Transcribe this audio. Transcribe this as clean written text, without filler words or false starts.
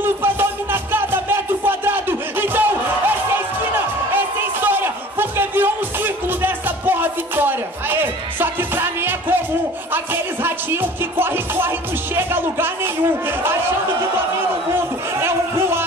Pra dominar cada metro quadrado. Então, essa é a esquina, essa é a história, porque virou um círculo dessa porra vitória. Aê, só que pra mim é comum aqueles ratinhos que corre, corre, não chega a lugar nenhum, achando que domina o mundo, é um boato.